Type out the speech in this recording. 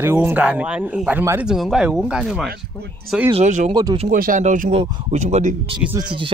Iungane. One, eh. But mari dzimwe nguva haiungane manje. So izvozvo ungoti uchingoshanda, uchingodi isusu.